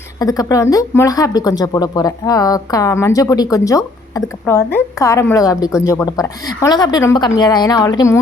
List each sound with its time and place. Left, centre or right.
0.2 s speech: centre